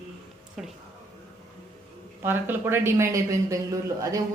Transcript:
చూడి, పరకలు కూడా డిమాండ్ అయిపోయింది బెంగళూరులో. అదే.